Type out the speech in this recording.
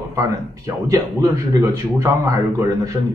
发展条件，无论是这个球商啊，还是个人的身体。